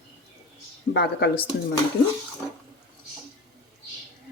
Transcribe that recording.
బాగా కలుస్తుంది మనకి.